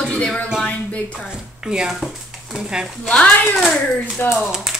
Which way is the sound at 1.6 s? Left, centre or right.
Centre.